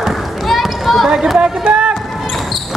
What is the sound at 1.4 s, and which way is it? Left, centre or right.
Run, right.